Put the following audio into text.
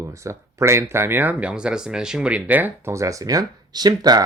그래서 plant 하면 명사를 쓰면 식물인데 동사를 쓰면 심다.